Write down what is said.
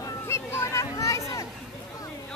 Keep going up, Kaiser.